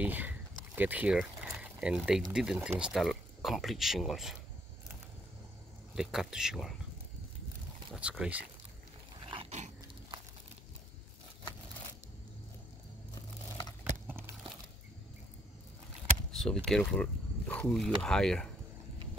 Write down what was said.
Get here and they didn't install complete shingles. They cut the shingle. That's crazy. So be careful who you hire.